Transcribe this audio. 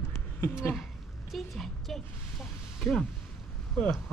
Come.